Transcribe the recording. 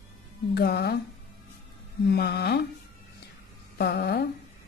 Ga, Ma, Pa.